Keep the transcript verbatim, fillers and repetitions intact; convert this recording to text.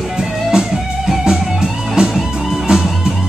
(no speech)